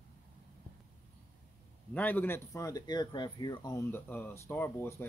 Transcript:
Now you're looking at the front of the aircraft here on the starboard slash.